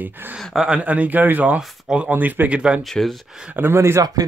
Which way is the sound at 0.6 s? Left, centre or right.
Right.